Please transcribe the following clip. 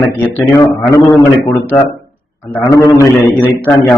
எனக்கு எத்தனையோ அனுபவங்களை கொடுத்தார். அந்த அனுபவங்களிலே இதைத்தான்.